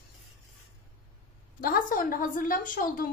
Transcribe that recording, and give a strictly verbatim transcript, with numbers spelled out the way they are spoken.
Daha sonra hazırlamış olduğum